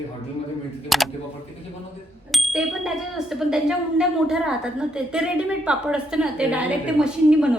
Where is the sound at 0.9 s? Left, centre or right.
Centre.